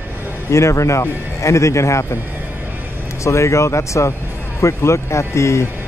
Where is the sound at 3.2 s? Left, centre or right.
Left.